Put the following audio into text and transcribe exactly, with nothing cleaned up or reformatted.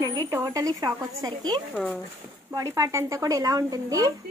అండి totally frock వచ్చేసరికి body part అంతా కూడా ఎలా ఉంటుంది.